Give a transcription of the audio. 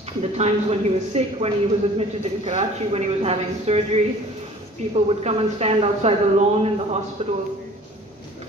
The times when he was sick, when he was admitted in Karachi, when he was having surgery, people would come and stand outside the lawn in the hospital.